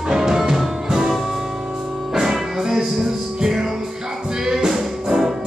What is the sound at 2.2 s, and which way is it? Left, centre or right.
Music, centre.